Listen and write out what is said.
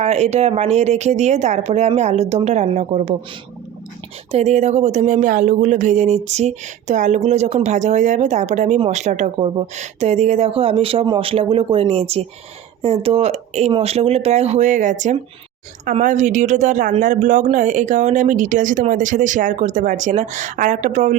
এটা বানিয়ে রেখে দিয়ে তারপরে আমি আলুর দমটা রান্না করব। তো এদিকে দেখো প্রথমে আমি আলুগুলো ভেজে নিচ্ছি। তো আলুগুলো যখন ভাজা হয়ে যাবে তারপরে আমি মশলাটা করব। তো এদিকে দেখো আমি সব মশলাগুলো করে নিয়েছি। তো এই মশলাগুলো প্রায় হয়ে গেছে। আমার ভিডিওটা তো আর রান্নার ব্লগ নয়, এই কারণে আমি ডিটেলসে তোমাদের সাথে শেয়ার করতে পারছি না। আর একটা প্রবলেম।